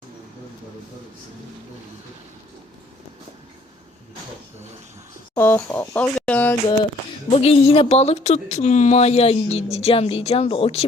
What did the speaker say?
Oh, oh, oh, oh. Bugün yine balık tutmaya gideceğim diyeceğim de o kim?